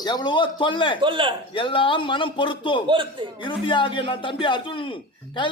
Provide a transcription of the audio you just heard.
எவ்வளவோ தொல்லை தொல்லை எல்லாம் மனம் பொறுத்தோம். பொறுத்து. இறுதியாக நான் தம்பி அர்ஜுன்.